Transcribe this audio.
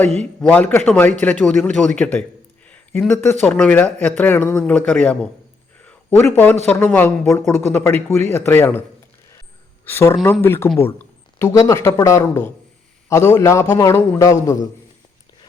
ഈ വാൽക്കഷ്ണമായി ചില ചോദ്യങ്ങൾ ചോദിക്കട്ടെ. ഇന്നത്തെ സ്വർണ്ണവില എത്രയാണെന്ന് നിങ്ങൾക്കറിയാമോ? ഒരു പവൻ സ്വർണം വാങ്ങുമ്പോൾ കൊടുക്കുന്ന പണിക്കൂലി എത്രയാണ്? സ്വർണം വിൽക്കുമ്പോൾ തുക നഷ്ടപ്പെടാറുണ്ടോ, അതോ ലാഭമാണോ ഉണ്ടാകുന്നത്?